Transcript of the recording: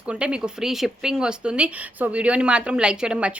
తీసుకుంటే మీకు free shipping వస్తుంది. సో వీడియోని మాత్రం లైక్ చేయడం మర్చి.